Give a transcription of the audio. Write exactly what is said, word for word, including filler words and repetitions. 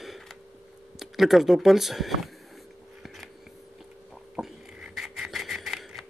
Для каждого пальца.